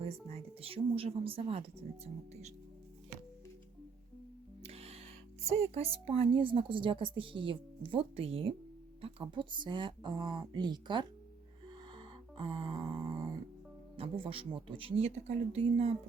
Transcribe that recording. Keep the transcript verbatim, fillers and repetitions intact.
Ви знайдете, що може вам завадити на цьому тижні. Це якась пані знаку зодіака стихії води, так, або це а, лікар, а, або в вашому оточенні є така людина.